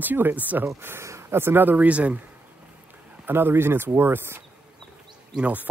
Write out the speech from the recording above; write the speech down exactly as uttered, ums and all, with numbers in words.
Do it. So that's another reason, another reason it's worth, you know,